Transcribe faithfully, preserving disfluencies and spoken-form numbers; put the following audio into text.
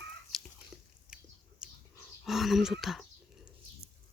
아, 너무 좋다.